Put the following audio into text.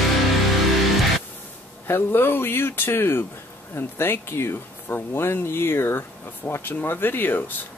Hello YouTube, and thank you for 1 year of watching my videos.